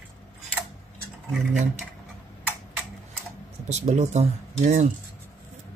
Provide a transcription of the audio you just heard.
Ganyan. Tapos balutan. Yan.